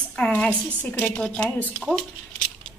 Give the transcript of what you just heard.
Acid secrete होता है उसको।